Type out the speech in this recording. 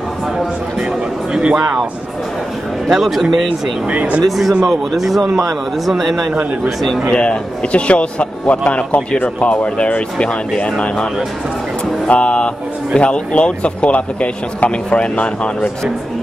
Wow. That looks amazing. And this is a mobile. This is on Maemo. This is on the N900 we're seeing here. Yeah, it just shows what kind of computer power there is behind the N900. We have loads of cool applications coming for N900.